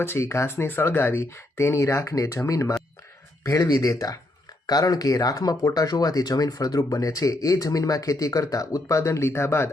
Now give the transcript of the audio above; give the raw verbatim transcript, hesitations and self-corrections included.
પછી ઘાસને સળગાવી તેની રાખને જમીનમાં ભેળવી દેતા, કારણ કે રાખમાં પોટાશ હોવાથી જમીન ફળદ્રુપ બને છે. એ જમીનમાં ખેતી કરતા. ઉત્પાદન લીધા બાદ.